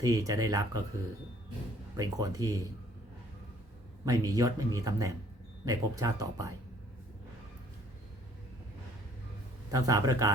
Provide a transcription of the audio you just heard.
ที่จะได้รับก็คือ เป็นคนที่ ไม่มียศไม่มีตำแหน่งในภพชาติต่อไป ทั้งสามประการ